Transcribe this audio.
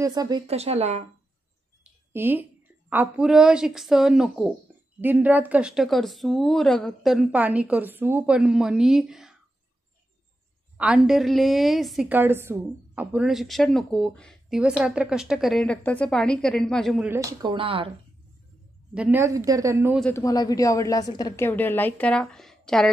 असा भेद कशाला? ई अपुरं शिक्षण नको. दिनरात कष्ट करसू, रक्तन पाणी करसू, पण मनी आंडेरले सिकाडसू. अपूर्ण शिक्षण नको. दिवस रात्र कष्ट करेन, रक्ताचं पाणी करेन, माझ्या मुलीला शिकवणार. धन्यवाद विद्यार्थ्यांनो. जर तुम्हाला व्हिडिओ आवडला असेल तर नक्की व्हिडिओ लाईक करा, चॅनल.